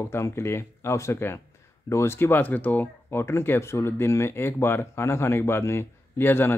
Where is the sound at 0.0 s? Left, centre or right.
Left.